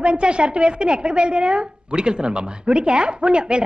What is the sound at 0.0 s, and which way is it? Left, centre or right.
A woman's voice, right.